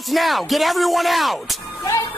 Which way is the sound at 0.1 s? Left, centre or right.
Centre.